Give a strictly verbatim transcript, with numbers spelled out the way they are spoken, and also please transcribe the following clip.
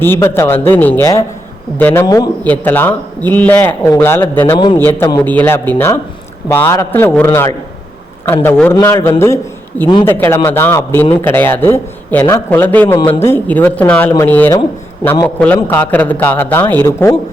தீபத்தை வந்து நீங்கள் தினமும் ஏற்றலாம். இல்லை உங்களால் தினமும் ஏற்ற முடியலை அப்படின்னா வாரத்தில் ஒரு நாள். அந்த ஒரு நாள் வந்து இந்த கிழமை தான் அப்படின்னு கிடையாது. ஏன்னா குலதெய்வம் வந்து இருபத்தி நாலு மணி நேரம் நம்ம குலம் காக்கிறதுக்காக தான் இருக்கும்.